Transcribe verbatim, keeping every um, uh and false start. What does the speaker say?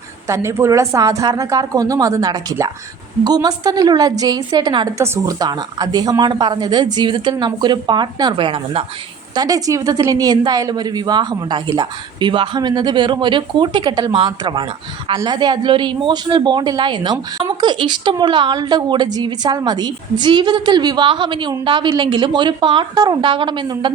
തന്നെ പോലുള്ള സാധാരണക്കാർക്കൊന്നും അത് നടക്കില്ല. ഗുമസ്തനിലുള്ള ജെയ്സേട്ടൻ അടുത്ത സുഹൃത്താണ്. അദ്ദേഹമാണ് പറഞ്ഞത് ജീവിതത്തിൽ നമുക്കൊരു പാർട്ട്ണർ വേണമെന്ന്. തന്റെ ജീവിതത്തിൽ ഇനി എന്തായാലും ഒരു വിവാഹമുണ്ടാകില്ല. വിവാഹം എന്നത് വെറും ഒരു കൂട്ടിക്കെട്ടൽ മാത്രമാണ്. അല്ലാതെ അതിലൊരു ഇമോഷണൽ ബോണ്ടില്ല എന്നും നമുക്ക് ഇഷ്ടമുള്ള ആളുടെ കൂടെ ജീവിച്ചാൽ മതി. ജീവിതത്തിൽ വിവാഹം ഇനി ഉണ്ടാവില്ലെങ്കിലും ഒരു പാർട്ട്ണർ ഉണ്ടാകണമെന്നുണ്ടെന്ന്.